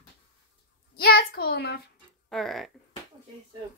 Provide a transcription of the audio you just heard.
Yeah, it's cool enough. Alright. Okay, so.